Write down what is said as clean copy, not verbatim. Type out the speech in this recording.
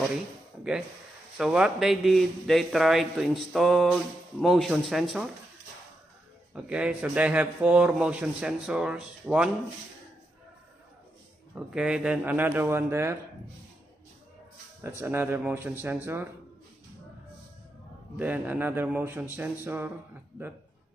Okay, so what they did, they tried to install motion sensor. Okay, so they have four motion sensors. One, okay, then another one there. That's another motion sensor. Then another motion sensor at that.